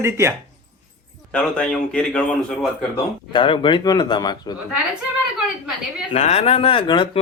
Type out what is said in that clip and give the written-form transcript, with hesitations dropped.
દિત્યા, ચાલો તો અહીંયા હું કેરી ગણવાનું શરૂઆત કરી દઉં. તારે ગણિતમાં નતા માર્ક્સ વધુ? વધારે છે મારે ગણિતમાં 89. ના ના ના, ગણિતમાં.